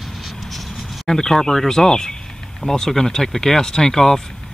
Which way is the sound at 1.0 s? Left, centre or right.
Centre.